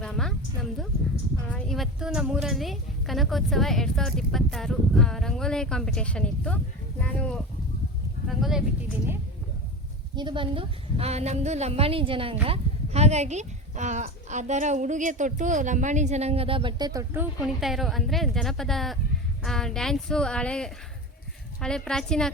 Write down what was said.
ಗ್ರಾಮ ನಮ್ಮದು. ಇವತ್ತು ನಮ್ಮೂರಲ್ಲಿ ಕನಕೋತ್ಸವ 2026 ರಂಗೋಲಿ ಕಾಂಪಿಟೇಷನ್ ಇತ್ತು. ನಾನು ರಂಗೋಲಿ ಬಿಟ್ಟಿದ್ದೀನಿ. ಇದು ಬಂದು ನಮ್ಮದು ಲಂಬಾಣಿ ಜನಾಂಗ. ಹಾಗಾಗಿ ಅದರ ಉಡುಗೆ ತೊಟ್ಟು, ಲಂಬಾಣಿ ಜನಾಂಗದ ಬಟ್ಟೆ ತೊಟ್ಟು ಕುಣಿತಾ ಇರೋ, ಅಂದರೆ ಜನಪದ ಡ್ಯಾನ್ಸು, ಹಳೆ ಹಳೆ ಪ್ರಾಚೀನ.